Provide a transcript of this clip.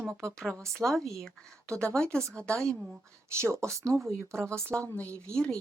Про православ'я, то давайте згадаємо, що основою православної віри.